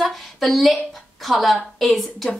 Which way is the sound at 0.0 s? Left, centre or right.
Centre.